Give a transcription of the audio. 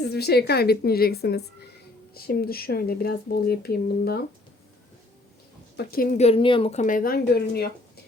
Siz bir şey kaybetmeyeceksiniz. Şimdi şöyle biraz bol yapayım bundan. Bakayım görünüyor mu kameradan? Görünüyor.